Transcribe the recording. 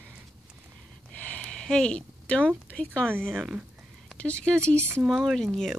Hey, don't pick on him. Just because he's smaller than you.